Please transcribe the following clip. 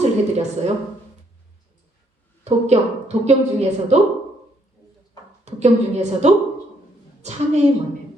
해드렸어요? 독경 중에서도 참회문.